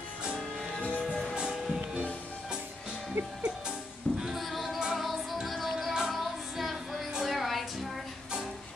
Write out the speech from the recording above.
Little girls, little girls, everywhere I turn.